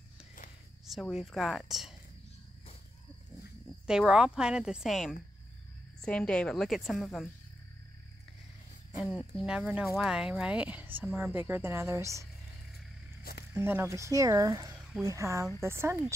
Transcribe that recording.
So we've got, they were all planted the same day, but look at some of them. And you never know why, right? Some are bigger than others. And then over here, we have the sun.